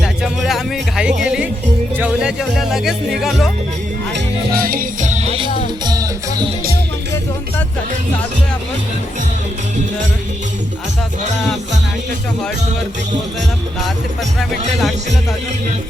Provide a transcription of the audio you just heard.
त्याच्यामुळे आम्ही घाई केली, जेवल्या जेवल्या लगेच निघालो. आणि आता continue म्हणजे 2 तास झाले चालतोय आपण. तर आता थोडा आपला नाश्त्याच्या हॉल्टवरती पोहोचायला 10 ते 15 मिनिटं लागतीलच अजून.